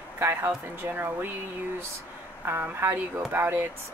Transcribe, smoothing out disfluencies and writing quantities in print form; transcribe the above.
Guy health in general. What do you use? How do you go about it?